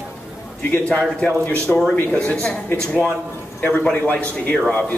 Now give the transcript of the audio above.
Do you get tired of telling your story? Because it's one everybody likes to hear, obviously.